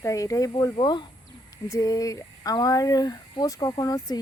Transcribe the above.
তাই এটাই বলবো যে আমার পোস্ট কখনো।